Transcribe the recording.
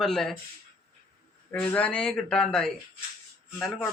അല്ലേ, എഴുതാനേ കിട്ടാണ്ടായി. എന്നാലും.